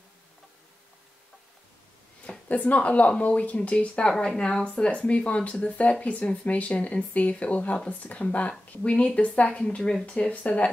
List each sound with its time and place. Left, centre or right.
2.4 s a woman's voice: left